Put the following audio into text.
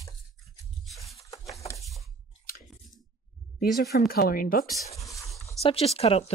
These are from coloring books. So I've just cut out the